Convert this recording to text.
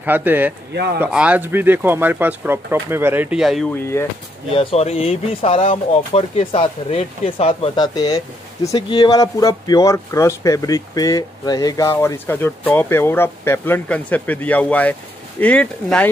दिखाते हैं। तो आज भी देखो हमारे पास क्रॉप टॉप में वैरायटी आई हुई है। यस, और ये भी सारा हम ऑफर के साथ रेट के साथ बताते हैं। जैसे कि ये वाला पूरा pure crush fabric पे रहेगा और इसका जो टॉप है वो पूरा पेपलन कंसेप्ट पे दिया हुआ है। 899।